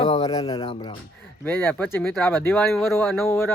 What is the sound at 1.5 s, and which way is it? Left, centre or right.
Speech, centre.